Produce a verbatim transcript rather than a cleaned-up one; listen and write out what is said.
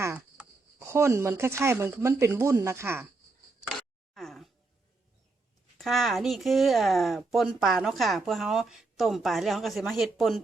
ข้นเหมือนคล้ายๆเหมือนมันเป็นวุ้นนะคะ ค่ะ นี่คือเอ่อป่นปลาเนาะค่ะเพื่อเฮาต้มปลาแล้วเราก็สิมาเฮ็ดป่น